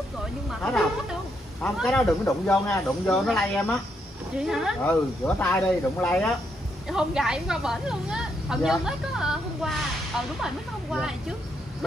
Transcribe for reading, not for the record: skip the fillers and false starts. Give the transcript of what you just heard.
Rồi nhưng mà không hết đâu. Không, cái đó đừng có đụng vô nha, đụng vô nó lây em á. Vậy hả? Ừ, rửa tay đi, đụng lây á. Hôm gài em qua bển luôn á. Hầu như mới có hôm qua. Ờ đúng rồi, mới có hôm qua trước.